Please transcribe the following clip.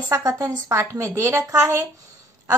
ऐसा कथन इस पाठ में दे रखा है।